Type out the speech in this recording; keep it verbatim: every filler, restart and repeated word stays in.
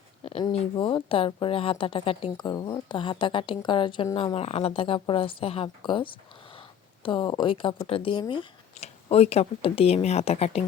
নিব, তারপরে হাতাটা কাটিং করব। তো হাতা কাটিং করার জন্য আমার আলাদা কাপড় আছে হাফ গজ, তো ওই কাপড়টা দিয়ে আমি ওই কাপড়টা দিয়ে আমি হাতা কাটিং।